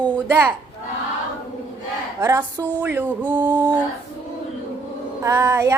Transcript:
ரசூலுஹு.